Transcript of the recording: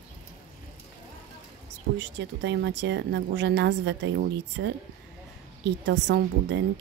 Spójrzcie, tutaj macie na górze nazwę tej ulicy i to są budynki.